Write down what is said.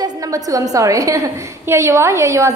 That's number 2, I'm sorry. Here you are, here you are.